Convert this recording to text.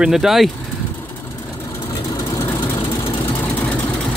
In the day.